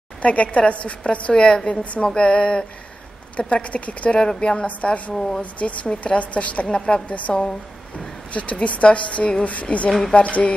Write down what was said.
Tak jak teraz już pracuję, więc mogę te praktyki, które robiłam na stażu z dziećmi, teraz też tak naprawdę są w rzeczywistości, już idzie mi bardziej.